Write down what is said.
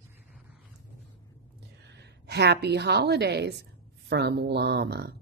Happy holidays from Llama.